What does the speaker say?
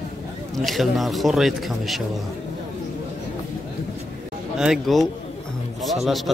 Ин хел нархҳо редко мешавад. Ай гов гусалаш.